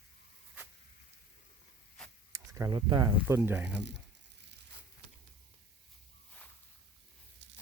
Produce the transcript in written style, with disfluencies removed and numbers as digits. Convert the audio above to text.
สกาลอตต้าต้นใหญ่ครับ